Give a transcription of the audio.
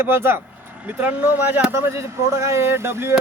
मित्रांनो, माझ्या हातामध्ये जे प्रोडक्ट आहे.